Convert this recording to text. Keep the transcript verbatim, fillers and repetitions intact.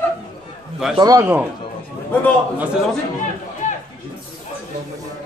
Ouais, Ça va, grand? Non, c'est gentil.